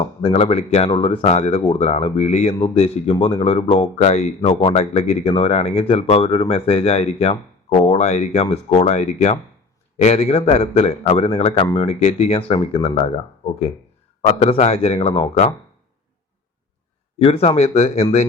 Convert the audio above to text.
നിങ്ങളെ വിളിക്കാനുള്ളൊരു സാധ്യത കൂടുതലാണ്. വിളി എന്ന് ഉദ്ദേശിക്കുമ്പോൾ നിങ്ങളൊരു ബ്ലോക്കായി നോ കോണ്ടാക്റ്റിലേക്ക് ഇരിക്കുന്നവരാണെങ്കിൽ ചിലപ്പോൾ അവരൊരു മെസ്സേജ് ആയിരിക്കാം, കോൾ ആയിരിക്കാം, മിസ് കോൾ ആയിരിക്കാം, ഏതെങ്കിലും തരത്തിൽ അവർ നിങ്ങളെ കമ്മ്യൂണിക്കേറ്റ് ചെയ്യാൻ ശ്രമിക്കുന്നുണ്ടാകാം. ഓക്കെ, അപ്പം അത്തരം സാഹചര്യങ്ങൾ നോക്കാം. ഈ ഒരു സമയത്ത് എന്ത്